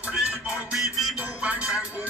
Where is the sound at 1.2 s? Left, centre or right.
Centre.